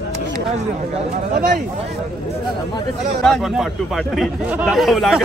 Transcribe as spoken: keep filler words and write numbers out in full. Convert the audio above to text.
Part one, part two, part three. دا.